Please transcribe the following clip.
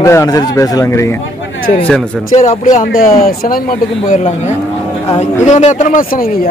அனுசரித்து பேசலாங்கிறீங்க. சரி சரி சரி. அப்படியே அந்த சினை மாட்டுக்கும் போயிடலாங்க. இது வந்து எத்தனை மாதம் சினைங்க?